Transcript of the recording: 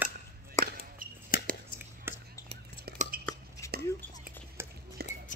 You.